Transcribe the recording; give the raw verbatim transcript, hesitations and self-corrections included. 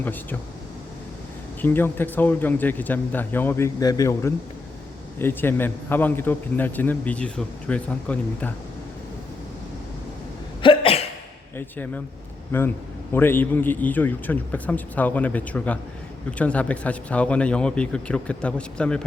것이죠. 김경택 서울경제 기자입니다. 영업이익 네 배 오른 에이치엠엠, 하반기도 빛날지는 미지수. 조회수 한 건입니다. 에이치엠엠은 올해 이 분기 이조 육천육백삼십사억 원의 매출과 육천사백사십사억 원의 영업이익을 기록했다고 십삼 일.